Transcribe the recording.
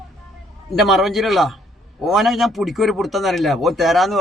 എന്റെ മറവഞ്ചേരിയുള്ള ഓനെ ഞാൻ പിടിക്കൊരു പുടുത്തന്നറിയില്ല. ഓൻ തരാന്ന്.